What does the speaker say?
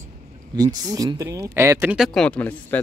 25. 30. É, 30 conto, mano, esses